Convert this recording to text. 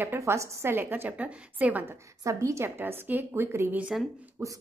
chapter first से लेकर chapter 7 तक सभी चैप्टर्स के क्विक रिवीजन,